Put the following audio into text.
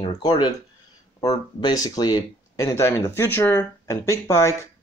Recorded, or basically anytime in the future, and PeakPiek.